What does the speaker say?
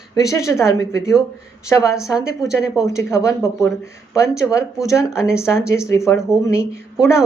વિશેષ ધાર્મિક વિધિઓ, સવાર સાંજે પૂજન અને પૌષ્ટિક હવન, બપોર પંચવર્ગ પૂજન અને સાંજે શ્રીફળ હોમની પૂર્ણાહુતિ.